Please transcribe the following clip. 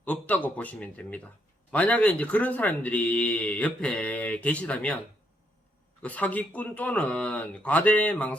없다고 보시면 됩니다. 만약에 이제 그런 사람들이 옆에 계시다면 그 사기꾼 또는 과대망상.